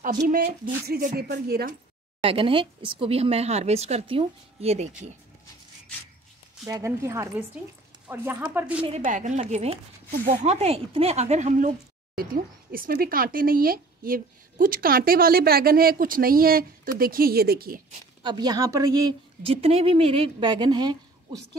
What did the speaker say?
अभी मैं दूसरी जगह पर ये रहा बैगन है, इसको भी मैं हार्वेस्ट करती हूँ। ये देखिए बैगन की हार्वेस्टिंग, और यहाँ पर भी मेरे बैगन लगे हुए हैं, तो बहुत हैं इतने। अगर हम लोग देती हूँ, इसमें भी कांटे नहीं है, ये कुछ कांटे वाले बैगन है, कुछ नहीं है। तो देखिए, ये देखिए, अब यहाँ पर ये जितने भी मेरे बैगन हैं उसके।